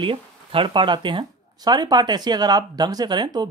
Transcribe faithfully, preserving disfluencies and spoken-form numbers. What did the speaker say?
चलिए third part आते हैं। सारे पार्ट ऐसे अगर आप ढंग से करें तो।